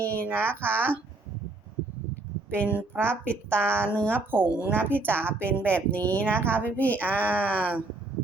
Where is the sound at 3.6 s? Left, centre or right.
Right.